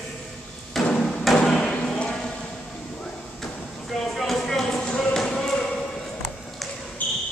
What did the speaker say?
Let's go, let's go, let's go. Let's go.